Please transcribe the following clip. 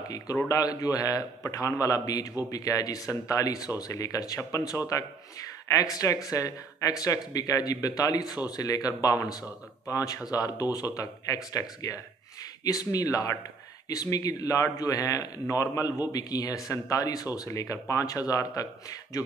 की। करोड़ा जो है पठान वाला बीज वो बिका है जी 4700 से लेकर 5600 तक। एक्सट्रैक्स है, एक्सट्रैक्स बिका है जी 4200 से लेकर 5200 तक, 5200 तक एक्सट्रैक्स गया है। इसमी की लाट जो है नॉर्मल वो बिकी है 4700 से लेकर 5000 तक। जो।